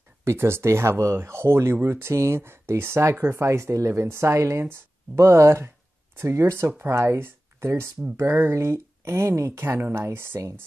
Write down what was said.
because they have a holy routine, they sacrifice, they live in silence. But to your surprise, there's barely any canonized saints.